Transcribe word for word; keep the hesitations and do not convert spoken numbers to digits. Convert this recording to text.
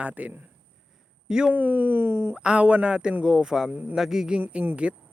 Atin. Yung awa natin, GoFam, nagiging inggit.